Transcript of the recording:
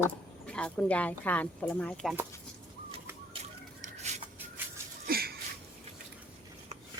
คุณยายทานผลไม้กัน